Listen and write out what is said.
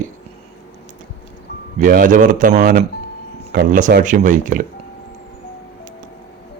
വ്യാജവർത്തമാനം, കള്ളസാക്ഷ്യം വഹിക്കൽ.